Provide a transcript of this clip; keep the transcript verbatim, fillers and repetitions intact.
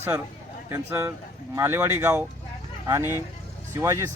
Sir त्यांचं मालेवाडी गाव आणि शिवाजी.